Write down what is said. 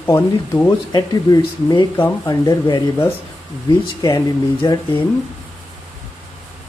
Only those attributes may come under variables which can be measured in.